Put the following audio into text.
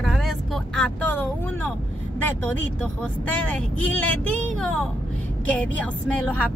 Agradezco a todo uno de toditos ustedes y les digo que Dios me los